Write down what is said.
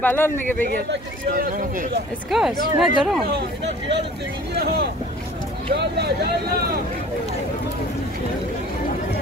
بلال می‌گه بگیر. اسکاچ نه دارم.